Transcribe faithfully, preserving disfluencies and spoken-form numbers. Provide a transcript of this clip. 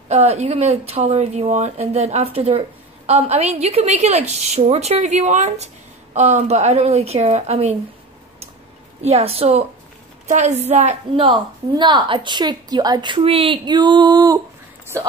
Uh, you can make it taller if you want, and then after the, um, I mean, you can make it like shorter if you want, um, but I don't really care. I mean, yeah, so that is that. No, no, I tricked you, I tricked you. So.